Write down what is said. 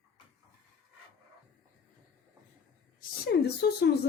Şimdi sosumuzu